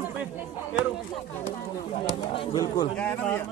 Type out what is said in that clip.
बिल्कुल।